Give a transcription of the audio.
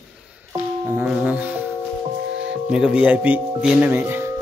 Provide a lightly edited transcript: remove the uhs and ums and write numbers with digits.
මේක VIP තියෙන මේ.